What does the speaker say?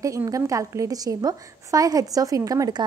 Income calculate ചെയ്യുമ്പോൾ 5 heads of income എടുക്കാറുണ്ട്.